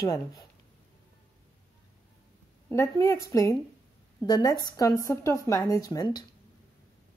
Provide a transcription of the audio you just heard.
12. Let me explain the next concept of management.